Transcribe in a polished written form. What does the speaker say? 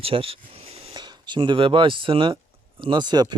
Geçer. Şimdi veba aşısını nasıl yapıyoruz?